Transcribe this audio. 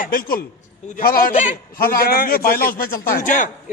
बिल्कुल, हर RWA bylaws में चलता है।